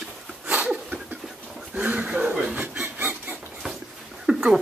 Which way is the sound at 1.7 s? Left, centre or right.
Right.